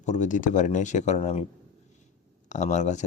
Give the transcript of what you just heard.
পূর্বে দিতে পারি নাই, সে কারণে আমি আমার গাছের।